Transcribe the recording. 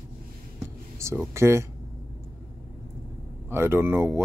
So okay, I don't know.